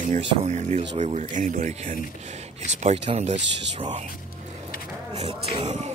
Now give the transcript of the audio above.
And you're throwing your needles away where anybody can get spiked on them. That's just wrong. But,